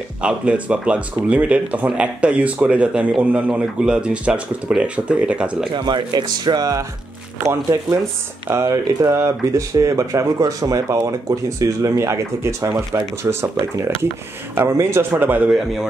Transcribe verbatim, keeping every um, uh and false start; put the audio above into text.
Outlets বা plugs খুব limited, তখন একটা ইউজ করে যাতে আমি অন্যান্য অনেকগুলো জিনিস চার্জ করতে পারি একসাথে, এটা কাজে লাগে। আমার extra contact lens, আর এটা বিদেশে বা ট্রাভেল করার সময় পাওয়া অনেক কঠিন, সো ইউজুয়ালি আমি আগে থেকে ছয় মাস বা এক বছরের সাপ্লাই কিনে রাখি। আমার মেইন চশমাটা by the way আমি আমার।